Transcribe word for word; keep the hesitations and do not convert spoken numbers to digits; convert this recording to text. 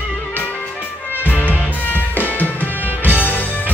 (no speech)